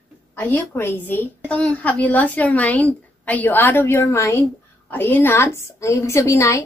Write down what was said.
Are you crazy? Itong have you lost your mind? Are you out of your mind? Are you nuts? Ang ibig sabihin ay,